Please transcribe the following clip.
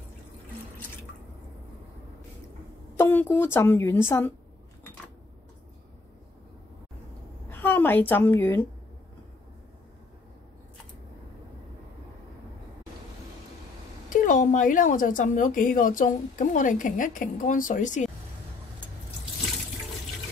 冬菇浸軟身，蝦米浸軟。啲糯米呢，我就浸咗幾個鐘，咁我哋擎一擎乾水先。